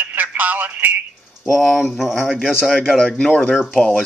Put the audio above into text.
Just their policy. Well, I guess I gotta ignore their policy.